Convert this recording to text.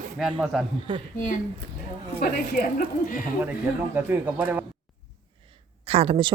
แม่นบ่สัน แม่น บ่ได้เขียนลง บ่ได้เขียนลงก็ซื้อก็บ่ได้ว่า ค่ะท่านผู้ชม